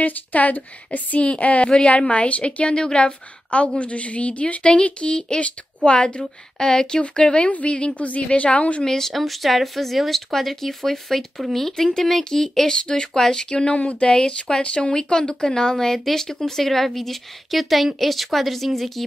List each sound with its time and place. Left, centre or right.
0.0 s a woman's voice: left
8.8 s speech: centre
9.1 s a woman's voice: centre